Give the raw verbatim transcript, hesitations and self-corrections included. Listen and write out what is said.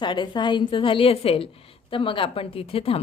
साडेसहा इंच झाली असेल तर मग आपण तिथे थांबू.